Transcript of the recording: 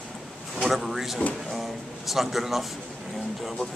For whatever reason, it's not good enough, and we're